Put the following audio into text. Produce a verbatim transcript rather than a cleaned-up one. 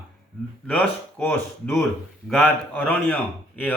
દસ કોસ દૂર ગાઢ અરણ્ય એ.